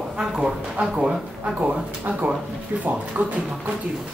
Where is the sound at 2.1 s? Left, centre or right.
Right.